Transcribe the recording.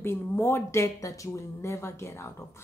Be in more debt that you will never get out of.